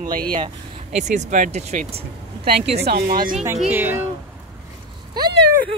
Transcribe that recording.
Yeah, it's his birthday treat. Thank you so much. Thank you. Hello.